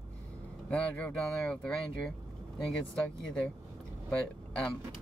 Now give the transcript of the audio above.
Then I drove down there with the Ranger. Didn't get stuck either. But